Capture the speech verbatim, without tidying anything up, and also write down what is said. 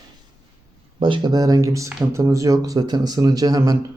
Başka da herhangi bir sıkıntımız yok. Zaten ısınınca hemen.